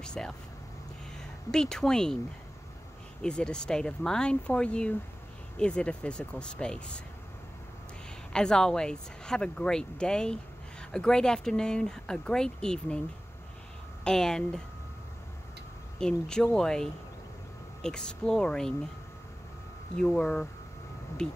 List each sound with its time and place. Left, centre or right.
0.0 s speech: centre
1.5 s speech: centre
3.2 s speech: centre
8.3 s speech: centre
14.0 s speech: centre
16.0 s speech: centre
20.0 s speech: centre